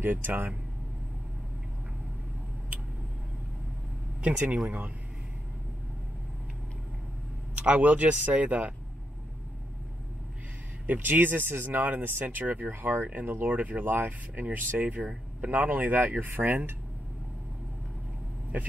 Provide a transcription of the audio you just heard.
Good time. Continuing on. I will just say that if Jesus is not in the center of your heart and the Lord of your life and your Savior, but not only that, your friend, if